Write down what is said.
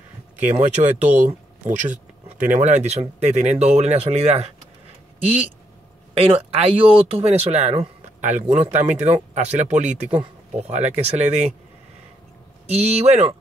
Que hemos hecho de todo. Muchos tenemos la bendición de tener doble nacionalidad. Y bueno, hay otros venezolanos, algunos están metiendo asilo político, ojalá que se le dé. Y bueno,